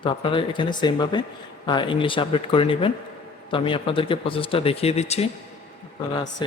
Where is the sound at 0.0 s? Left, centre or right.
Centre.